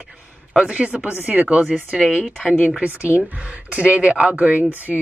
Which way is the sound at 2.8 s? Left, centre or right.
Right.